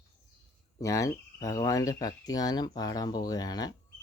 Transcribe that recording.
ഞാൻ ഭഗവാന്റെ ഭക്തിഗാനം പാടാൻ പോവുകയാണ്.